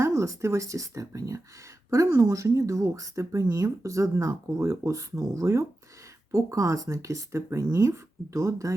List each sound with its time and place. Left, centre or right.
0.0 s speech: right